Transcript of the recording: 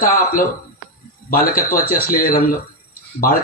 आपलं बालकत्वाचे असलेले रंग, बाळ.